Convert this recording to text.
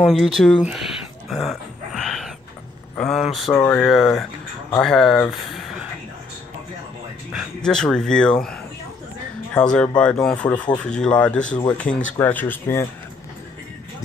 On YouTube, I'm sorry, I have just a reveal. How's everybody doing for the 4th of July? This is what King Scratcher spent.